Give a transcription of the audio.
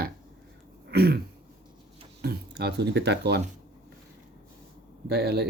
เอาสูตรนี้ไปตัดก่อน ได้อะไร